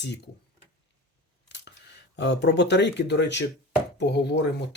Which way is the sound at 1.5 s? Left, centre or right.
Left.